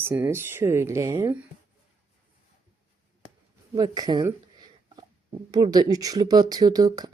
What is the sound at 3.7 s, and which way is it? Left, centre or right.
Speech, centre.